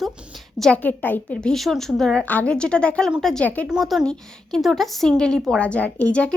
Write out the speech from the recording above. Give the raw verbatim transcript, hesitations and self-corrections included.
Jacket টাইপের, ভীষণ সুন্দর। আর আগের যেটা দেখালাম ওটা জ্যাকেট মতনই, কিন্তু ওটা সিঙ্গেলই পরা যায়। এই জ্যাকেট।